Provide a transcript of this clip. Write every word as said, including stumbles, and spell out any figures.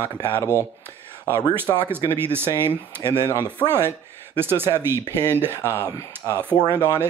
Compatible. Uh, rear stock is gonna be the same. And then on the front, this does have the pinned um, uh, forend on it.